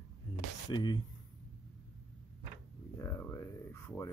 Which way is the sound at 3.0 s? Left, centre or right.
Centre.